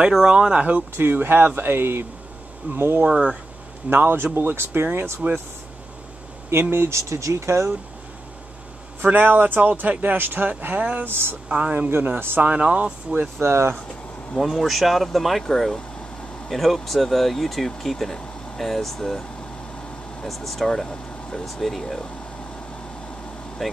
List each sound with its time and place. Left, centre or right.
0.1 s speech: centre
0.9 s speech: right
3.1 s speech: centre
3.9 s speech: right
6.7 s speech: right
7.0 s speech: right
9.0 s speech: right
11.1 s speech: right
12.4 s speech: right
13.4 s speech: right
14.4 s speech: centre
20.2 s speech: centre
23.6 s speech: centre